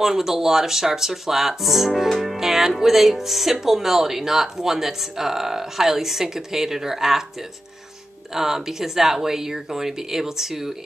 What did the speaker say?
One with a lot of sharps or flats, and with a simple melody, not one that's highly syncopated or active, because that way you're going to be able to